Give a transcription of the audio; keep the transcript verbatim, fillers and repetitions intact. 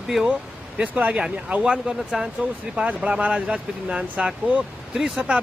हो। त्यसको लागि हामी आह्वान गर्न चाहन्छौँ। श्री पाँच बडा महाराज राज पृथ्वीनारायण शाहको त्रिशताब्दी।